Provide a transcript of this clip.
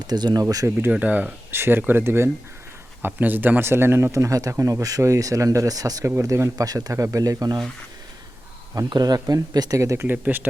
জন্য অবশ্যই ভিডিওটা শেয়ার করে দিবেন। আপনি যদি আমার চ্যানেলে নতুন হয়ে থাকুন, অবশ্যই চ্যানেলটারে সাবস্ক্রাইব করে দেবেন, পাশে থাকা bell icon on করে রাখবেন। পেজ থেকে দেখলে পেজটা।